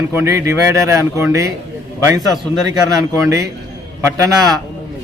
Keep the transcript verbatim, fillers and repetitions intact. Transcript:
అనుకోండి, డివైడర్ అనుకోండి, భైంసా సుందరీకరణ అనుకోండి, పట్టణ.